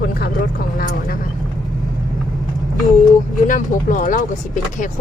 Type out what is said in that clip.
คนขับรถของเรานะคะ อยู่นำหกล้อเราก็สิเป็นแค่